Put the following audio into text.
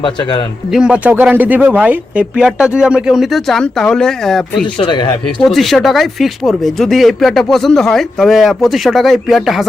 বাচ্চা গ্যারান্টি। ডিম বাচ্চাও গ্যারান্টি দিবে ভাই। এই পেয়ারটা যদি আপনি কেউ নিতে চান তাহলে 2500 টাকা, হ্যাঁ, ফিক্সড। 2500 টাকায় ফিক্স পড়বে। যদি এই পেয়ারটা পছন্দ হয় তবে 2500 টাকায় এই পেয়ারটা হাসান।